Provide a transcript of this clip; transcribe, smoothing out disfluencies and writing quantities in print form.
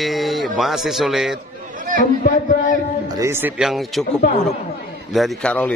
Masih sulit. Receive yang cukup buruk dari Caroline.